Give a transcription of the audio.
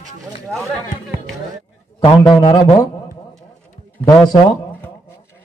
Countdown ଆରମ୍ଭ। 10।